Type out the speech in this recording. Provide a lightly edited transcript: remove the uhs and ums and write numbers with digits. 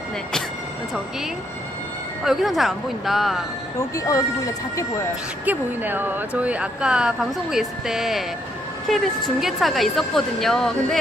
네. 저기 여기선 잘 안 보인다. 여기 보인다. 작게 보여요. 작게 보이네요. 저희 아까 방송국에 있을 때 KBS 중계차가 있었거든요. 근데.